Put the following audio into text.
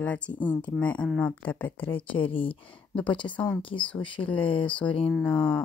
Relații intime în noaptea petrecerii. După ce s-au închis ușile, Sorin.